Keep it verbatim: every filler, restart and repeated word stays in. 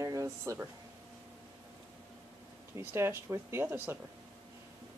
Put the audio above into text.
There goes Sliver. To be stashed with the other sliver.